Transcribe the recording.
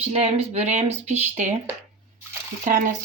Takipçilerimiz, böreğimiz pişti. Bir tanesi.